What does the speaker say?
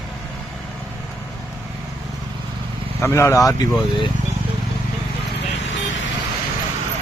Tamil Nadu RTO அது.